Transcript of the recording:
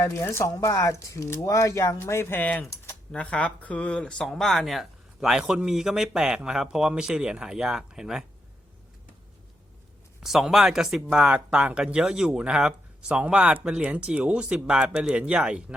เหรียญ2บาทถือว่ายังไม่แพงนะครับ คือ 2 บาทเนี่ยหลายคนมีก็ไม่แปลกนะครับ เพราะว่าไม่ใช่เหรียญหายากเห็นไหม2บาทกับ 10 บาทต่างกันเยอะอยู่นะครับ 2 บาทเป็นเหรียญจิ๋ว10 บาทเป็นเหรียญใหญ่